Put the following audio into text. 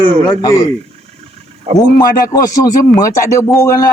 Lagi. Rumah dah kosong semua, tak ada orang.